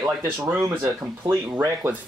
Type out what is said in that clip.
Like, this room is a complete wreck with